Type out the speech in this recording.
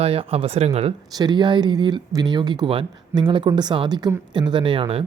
അവസരങ്ങൾ ശരിയായ രീതിയിൽ വിനിയോഗിക്കുവാൻ നിങ്ങളെക്കൊണ്ട് സാധിക്കും എന്ന് തന്നെയാണ്.